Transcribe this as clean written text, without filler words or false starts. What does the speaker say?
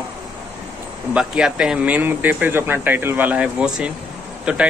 बाकी आते हैं मेन मुद्दे पे, जो अपना टाइटल वाला है वो सीन। तो।